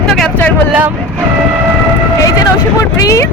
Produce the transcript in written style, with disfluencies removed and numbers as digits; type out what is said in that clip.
তো ক্যাপচার করলাম। এই যে নসিপুর ব্রিজ।